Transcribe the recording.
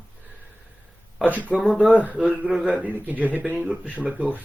Açıklamada Özgür Özel dedi ki CHP'nin yurt dışındaki ofis